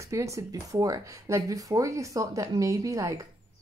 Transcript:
Experienced it before. Like before you thought that maybe like